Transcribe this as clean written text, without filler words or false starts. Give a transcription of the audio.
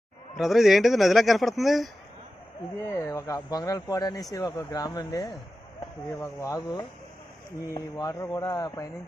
Brother, ఇది ఏంటిది నదిలా కనపడుతుంది? ఇది ఒక బొంగరాలపాడు అనేసి ఒక గ్రామం అండి. ఇది ఒక వాగు. ఈ వాటర్ కూడా పైనుంచి.